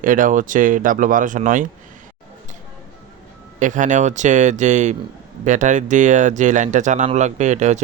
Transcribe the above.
এটা হচ্ছে W1209। এখানে হচ্ছে যে ব্যাটারি দিয়ে যে লাইনটা চালানো লাগবে, এটা হচ্ছে।